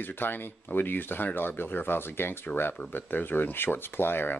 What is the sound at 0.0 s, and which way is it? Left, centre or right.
Speech, left.